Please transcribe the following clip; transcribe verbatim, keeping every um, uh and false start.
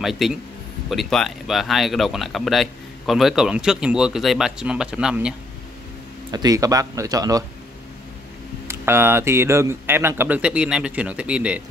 Máy tính, của điện thoại, và hai cái đầu còn lại cắm vào đây. Còn với cổng đằng trước thì mua cái dây ba chấm năm ba chấm năm nhé, tùy các bác lựa chọn thôi. À, thì đường em đang cắm đường tép in, em sẽ chuyển đường tép in để.